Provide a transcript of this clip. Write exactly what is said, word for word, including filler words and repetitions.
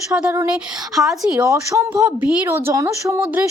সাধারণে হাজির অসম্ভব ভিড় ও জনসমুদ্রের।